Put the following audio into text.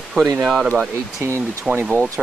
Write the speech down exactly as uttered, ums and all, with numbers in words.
Putting out about eighteen to twenty volts.